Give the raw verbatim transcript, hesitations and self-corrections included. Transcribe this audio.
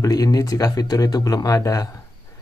Beli ini jika fitur itu belum ada.